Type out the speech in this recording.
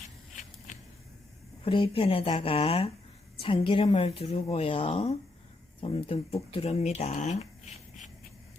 프라이팬에다가 참기름을 두르고요. 좀 듬뿍 두릅니다.